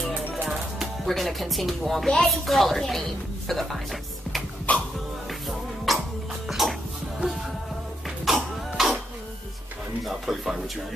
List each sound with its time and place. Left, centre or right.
0.3 s music: centre
1.0 s speech: centre
4.7 s music: left
5.9 s music: centre
6.4 s a sound: centre
8.3 s throat clearing: centre
10.0 s speech: centre